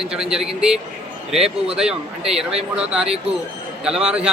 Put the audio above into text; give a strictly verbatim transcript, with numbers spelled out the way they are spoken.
జరిగింది. రేపు ఉదయం అంటే ఇరవై మూడో తారీఖు తెల్లవారుజాము.